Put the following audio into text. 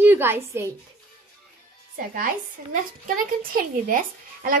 You guys think? So guys, I'm gonna continue this, and I'm